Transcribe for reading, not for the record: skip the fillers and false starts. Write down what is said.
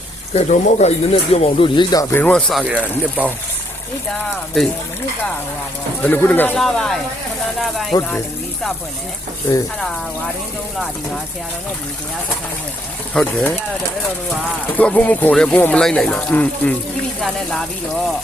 ကဲဒေါ်မောက်ခါကြီးနည်းနည်းပြောပါအောင်တို့ရိတ်တာဘယ်တော့စခဲ့ရနှစ်ပေါင်း ဣတာမနှစ်ကဟိုပါပေါ့ ဘယ်နှခုနှစ်က လပိုင်း9လပိုင်းကနေပြီးစဖွင့်တယ် အေး အဲ့ဒါဝါရင်း3လဒီမှာဆရာတော်နဲ့ဒီတရားစခန်းဖွင့်တယ် ဟုတ်တယ် အဲ့တော့တပည့်တော်တို့က သူကဘုံမခေါ်တယ်ဘုံမလိုက်နိုင်တာอืมอืม ဒီဗီဇာနဲ့လာပြီးတော့။